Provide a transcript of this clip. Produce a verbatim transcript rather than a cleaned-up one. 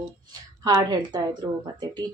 ಹಾಡು ಹೇಳ್ತಾಯಿದ್ರು ಮತ್ತು. ಟೀ.